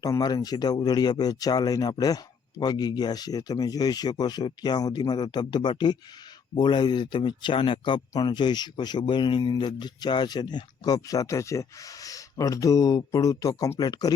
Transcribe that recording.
મારીને સીધા ઉધડિયા પે ચા લઈને આપણે વાગી ગયા છે. તમે જોઈ શકો છો, ત્યાં સુધીમાં તો ધબધબાટી બોલાવી દીધી. તમે ચાને કપ પણ જોઈ શકો છો, બરણીની અંદર ચા છે ને કપ સાથે છે. અડધું પડું તો કમ્પ્લીટ કરી.